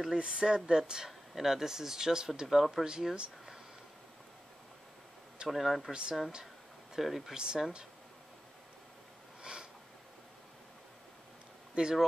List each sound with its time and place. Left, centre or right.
0.1 s speech: centre
2.4 s speech: centre
2.8 s speech: centre
5.5 s speech: centre
7.0 s speech: centre
7.3 s speech: centre
9.4 s sniff: right
11.7 s speech: right